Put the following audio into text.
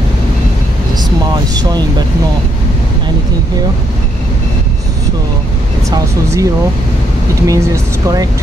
Small showing, but no anything here, so it's also 0. It means it's correct.